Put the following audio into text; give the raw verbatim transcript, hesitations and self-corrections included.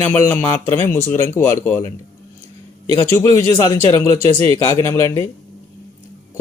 నెమలను మాత్రమే ముసుగు రంగు వాడుకోవాలండి. ఇక చూపులు విజయం సాధించే రంగులు వచ్చేసి కాకి నెమలండి.